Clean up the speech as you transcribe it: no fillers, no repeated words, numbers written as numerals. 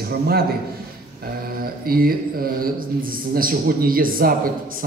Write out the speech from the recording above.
Громади. І на сьогодні є запит.